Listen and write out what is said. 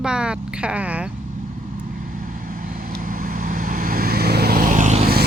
บาทค่ะ